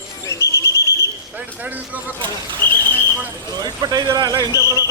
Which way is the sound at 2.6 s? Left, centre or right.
Centre.